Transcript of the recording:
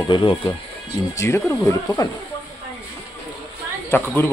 Mobile നോക്കുക. ഇഞ്ചിയിലൊക്കെ ഒരു വലുപ്പം കണ്ടു. ചക്കക്കുരു.